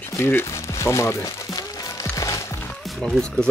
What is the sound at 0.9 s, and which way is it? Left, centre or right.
Speech, left.